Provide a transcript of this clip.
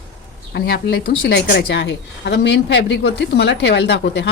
आणि हे आपल्याला इथून शिलाई करायची आहे. आता मेन फॅब्रिकवरती तुम्हाला ठेवायला दाखवते. हा.